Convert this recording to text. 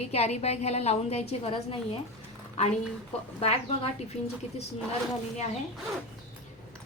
Carry bag ह्याला लावून द्यायची गरज नाही आहे. आणि बॅग बघा टिफिनची किती सुंदर झालेली आहे.